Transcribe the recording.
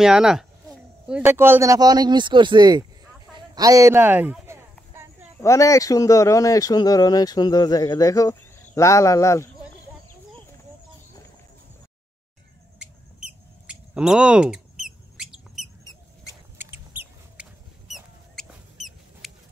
আনা কল দেন, আপা অনেক মিস করছে, আয়ে নাই। অনেক সুন্দর, অনেক সুন্দর, অনেক সুন্দর জায়গা দেখো, লাল আর লাল। মৌ।